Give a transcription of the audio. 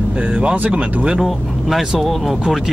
ワンセグメント上の内装のクオリティ。